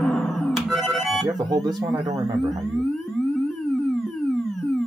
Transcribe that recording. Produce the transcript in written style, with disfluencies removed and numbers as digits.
Do you have to hold this one? I don't remember how you...